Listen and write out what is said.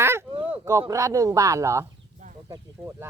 กกละ 1 บาทเหรอ กกกะสิโพดหล